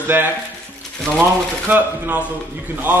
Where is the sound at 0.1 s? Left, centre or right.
Right.